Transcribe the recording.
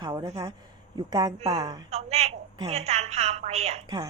เขานะคะ อยู่กลางป่า ตอนแรก ค่ะ ที่อาจารย์พาไปอ่ะ ค่ะ